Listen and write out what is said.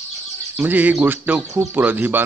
म्हणजे ही गोष्ट खूप.